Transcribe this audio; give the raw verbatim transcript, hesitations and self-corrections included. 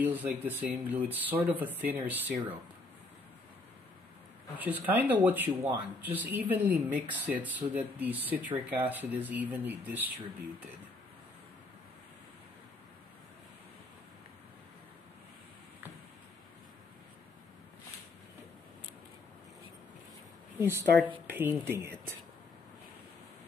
Feels like the same glue. It's sort of a thinner syrup, which is kind of what you want. Just evenly mix it so that the citric acid is evenly distributed. You start painting it.